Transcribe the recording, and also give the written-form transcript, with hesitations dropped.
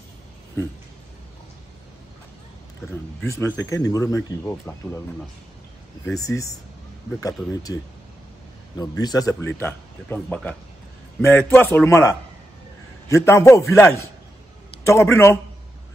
Attends, bus, mais c'est quel numéro même qui va au plateau là, là? 26, le 81. Non, bus, ça c'est pour l'État. C'est pas un baka. Mais toi seulement là, je t'envoie au village. Tu as compris, non?